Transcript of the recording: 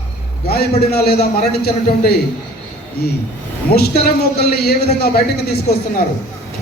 గాయపడిన లేదా మరణించినటువంటి ఈ ముష్కర మూకల్ని ఏ విధంగా బయటకు తీసుకొస్తున్నారు?